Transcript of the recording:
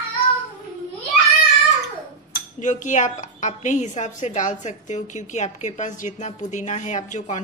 जो कि आप अपने हिसाब से डाल सकते हो, क्योंकि आपके पास जितना पुदीना है, आप जो